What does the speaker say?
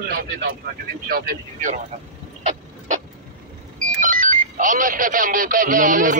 76 56 merkez 76 52 diyorum efendim. Anlaşıldı efendim, bu kaza. Kullanım.